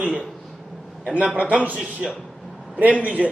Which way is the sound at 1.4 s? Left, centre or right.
Right.